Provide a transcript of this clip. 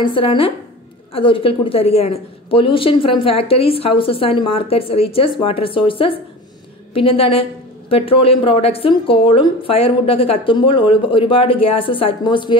ആൻസറാണ്, അതൊരിക്കൽ കൂടി തരികയാണ്. Pollution from factories, houses and markets reaches water sources. പിന്നെന്താണ്? പെട്രോളിയം പ്രോഡക്ട്സും കോളും ഫയർവുഡൊക്കെ കത്തുമ്പോൾ ഒരുപാട് ഗ്യാസസ് അറ്റ്മോസ്ഫിയർ.